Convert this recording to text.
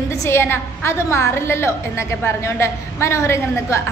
എന്ത് ചെയ്യാനാ, അത് മാറില്ലല്ലോ എന്നൊക്കെ പറഞ്ഞുകൊണ്ട് മനോഹർ ഇങ്ങനെ നിൽക്കുക.